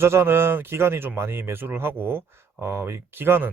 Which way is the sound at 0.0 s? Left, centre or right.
Right.